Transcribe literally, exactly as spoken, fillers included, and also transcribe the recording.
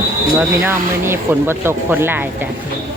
ว่าพี่น้องมื้อนี้ฝนบ่ตกคนหลายจ้ะ